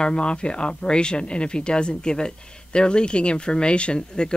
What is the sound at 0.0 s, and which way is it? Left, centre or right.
Speech, centre.